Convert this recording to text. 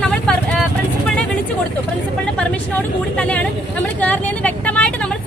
നമ്മൾ പ്രിൻസിപ്പളിനെ വിളിച്ചു കൊടുത്തു. പ്രിൻസിപ്പളിന്റെ പെർമിഷനോട് കൂടി തന്നെയാണ് നമ്മൾ കയറുന്നതെന്ന് വ്യക്തമായിട്ട് നമ്മൾ.